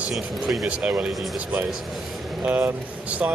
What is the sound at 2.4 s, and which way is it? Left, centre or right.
Speech, right.